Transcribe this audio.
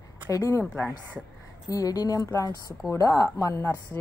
Adenium plants. ఈ adenium plants కూడా మన నర్సరీ.